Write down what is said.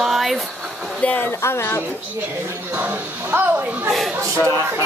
Live, then I'm out. Oh, and